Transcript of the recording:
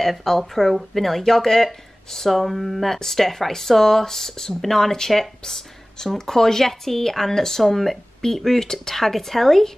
Of Alpro vanilla yogurt, some stir fry sauce, some banana chips, some courgette and some beetroot tagliatelle.